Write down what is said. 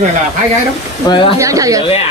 Này là phái gái lắm.